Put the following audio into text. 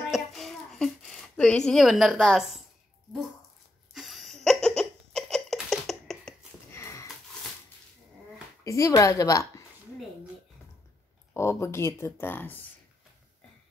Tuh isinya bener tas. Buh. Isinya berapa coba? Oh begitu tas.